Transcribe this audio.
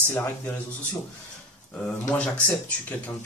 C'est la règle des réseaux sociaux. Moi, j'accepte, je suis quelqu'un de